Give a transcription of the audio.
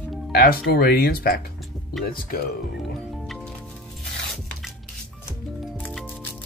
Astral Radiance pack. Let's go.